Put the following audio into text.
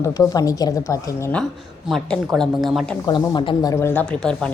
Prepare பண்ணிக்கிறது பார்த்திங்கன்னா mutton குழம்புங்க. Mutton குழம்பு, மட்டன் வறுவல் தான் ப்ரிப்பேர் பண்ணி.